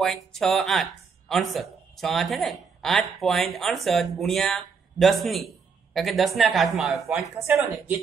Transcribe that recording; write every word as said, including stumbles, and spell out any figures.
Point છ આઠ અડસઠ, છ આઠ ને આઠ પોઈન્ટ અડસઠ ગુણ્યા દસની, કારણ કે દસના ઘાતમાં આવે, પોઈન્ટ ખસેડો ને.